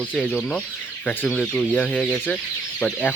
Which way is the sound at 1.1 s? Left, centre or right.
Centre.